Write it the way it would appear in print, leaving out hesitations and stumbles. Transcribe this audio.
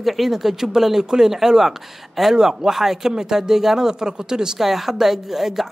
Ciidanka Jubbaland ay kuleeyihin Ceelwaaq. Ceelwaaq waxa ay ka mid tahay deegaanada farakutiriska ee hadda.